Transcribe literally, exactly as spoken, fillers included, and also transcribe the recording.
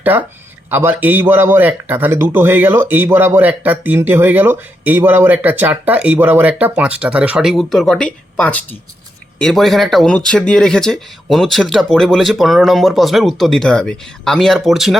একটা, আবার এই বরাবর একটা, তাহলে দুটো হয়ে গেল। এই বরাবর একটা, তিনটে হয়ে গেল। এই বরাবর একটা, চারটা। এই বরাবর একটা, পাঁচটা। তাহলে সঠিক উত্তর কটি? পাঁচটি। এরপর এখানে একটা অনুচ্ছেদ দিয়ে রেখেছে। অনুচ্ছেদটা পড়ে বলেছে পনেরো নম্বর প্রশ্নের উত্তর দিতে হবে। আমি আর পড়ছি না।